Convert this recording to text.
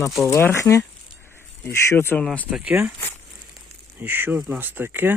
На поверхні. І що це у нас таке? І що в нас таке?